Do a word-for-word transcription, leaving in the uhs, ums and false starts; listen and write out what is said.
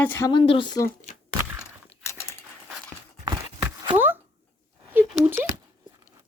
다 만들었어. 어? 이게 뭐지?